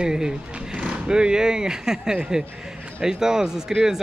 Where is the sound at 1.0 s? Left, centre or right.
Right.